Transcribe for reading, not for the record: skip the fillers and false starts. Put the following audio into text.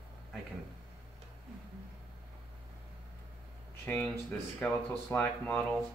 I can change the skeletal slack model.